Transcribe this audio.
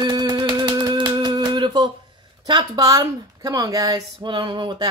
Beautiful. Top to bottom. Come on, guys. Well, I don't know what that